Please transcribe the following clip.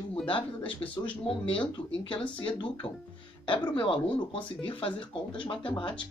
Mudar a vida das pessoas no momento em que elas se educam. É para o meu aluno conseguir fazer contas matemáticas.